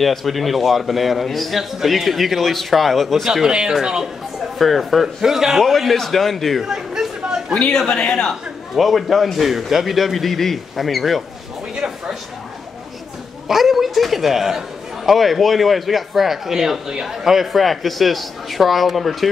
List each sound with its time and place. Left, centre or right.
0.0 s a man's voice: centre
3.8 s speech: centre
4.6 s a man's voice: centre
6.6 s chatter: centre
7.7 s a man's voice: centre
8.3 s a man's voice: centre
13.5 s a man's voice: centre